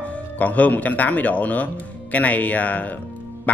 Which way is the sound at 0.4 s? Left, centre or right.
Left.